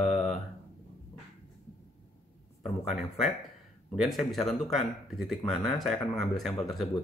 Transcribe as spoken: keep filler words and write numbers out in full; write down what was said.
Permukaan yang flat. Kemudian saya bisa tentukan di titik mana saya akan mengambil sampel tersebut.